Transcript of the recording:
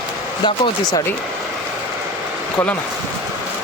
दाखव ती साडी, खोला ना.